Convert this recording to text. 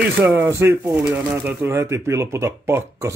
Lisää sipulia, nämä täytyy heti pilputa pakkaseen.